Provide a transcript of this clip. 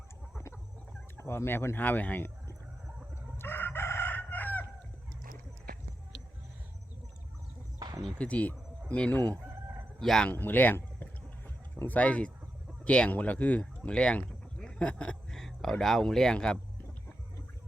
พ่อแม่เพิ่นหาไว้ให้ อันนี้คือที่เมนู ย่างมื้อแลง สงสัยสิ แจ้งหมดละคือมื้อแลง เอาดาวมื้อแลงครับ